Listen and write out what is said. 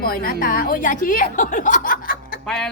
บ่อยนะตา โอ้ยอย่าชี้ ไป